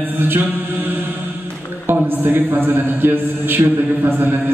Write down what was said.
Siz uchun olisdagi farzandlaringiz, shu yerdagi farzandlaringiz.